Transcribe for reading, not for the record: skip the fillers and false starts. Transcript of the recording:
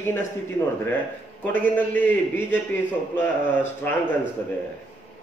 ಈಗಿನ ಸ್ಥಿತಿ ನೋಡಿದ್ರೆ ಕೊಡಗಿನಲ್ಲಿ ಬಿಜೆಪಿ ಸ್ವಲ್ಪ ಸ್ಟ್ರಾಂಗ್ ಅನಿಸ್ತದೆ.